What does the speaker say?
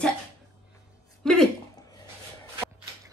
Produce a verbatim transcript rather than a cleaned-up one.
Baby.